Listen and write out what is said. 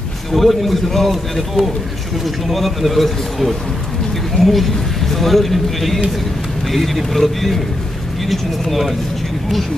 Сьогодні ми зібралися для того, щоб вшанувати Небесну Сотню, тих мужніх, незалежних українців та їхніх побратимів, інших національностей, чиї душі.